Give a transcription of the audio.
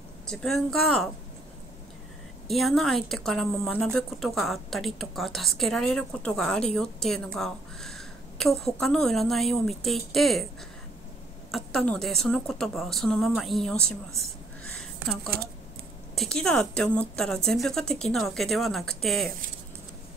自分が嫌な相手からも学ぶことがあったりとか、助けられることがあるよっていうのが、今日他の占いを見ていてあったので、その言葉をそのまま引用します。なんか敵だって思ったら全部が敵なわけではなくて。